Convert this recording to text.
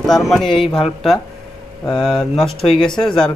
তার মানে এই ভাল্বটা নষ্ট হয়ে গেছে, যার